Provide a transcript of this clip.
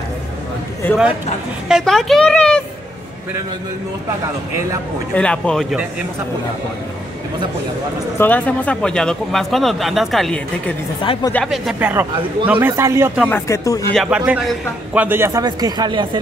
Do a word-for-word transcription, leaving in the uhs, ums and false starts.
Es Paquirris. Pero no, no, no hemos pagado el apoyo. El apoyo. De, hemos apoyado. Hemos apoyado a nuestros. Todas hemos apoyado, más cuando andas caliente que dices, ay, pues ya vete, perro. No me salió otro más que tú. Y aparte, cuando ya sabes qué jale hace.